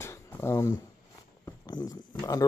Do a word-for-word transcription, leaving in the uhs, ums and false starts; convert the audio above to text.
Um, under.